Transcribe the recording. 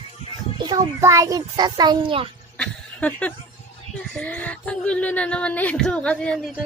Ikaw bayad sa sanya. Ang gulo na naman na ito kasi nandito.